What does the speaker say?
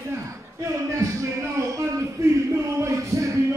Internationally known, undefeated middleweight champion.